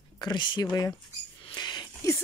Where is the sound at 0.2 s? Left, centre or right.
Left.